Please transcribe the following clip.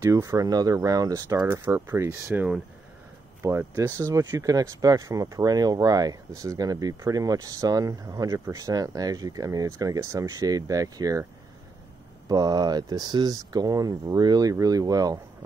Due for another round of starter fert pretty soon. But this is what you can expect from a perennial rye. This is going to be pretty much sun 100%. As you, I mean, it's going to get some shade back here. But this is going really, really well.